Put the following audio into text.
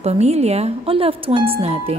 Pamilya o loved ones natin.